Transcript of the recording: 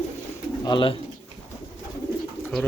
Ale.